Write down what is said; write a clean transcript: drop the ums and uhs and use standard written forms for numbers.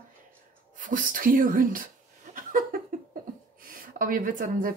Frustrierend. Aber ihr werdet es ja dann selbst.